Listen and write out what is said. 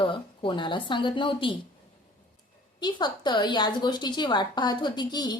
कोणाला सांगत नव्हती. ती फक्त याच गोष्टीची वाट पाहत होती की.